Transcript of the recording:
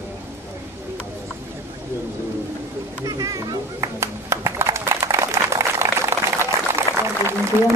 Bardzo dziękujemy.